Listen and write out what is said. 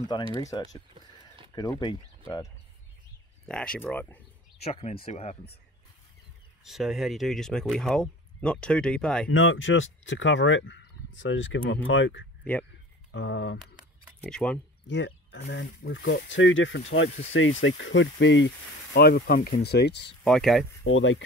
Done any research. It could all be bad. Nah, should be right. Chuck them in, see what happens. So how do you do? Just make a wee hole? Not too deep, eh? No, just to cover it. So just give them a poke. Yep. Each one? Yeah, and then we've got two different types of seeds. They could be either pumpkin seeds. Okay. Or they